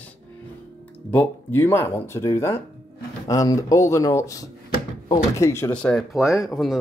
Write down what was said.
But you might want to do that. And all the notes, all the keys, should I say, play, other than the